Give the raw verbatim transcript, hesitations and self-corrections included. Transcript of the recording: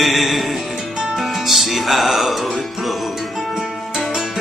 See how it blows.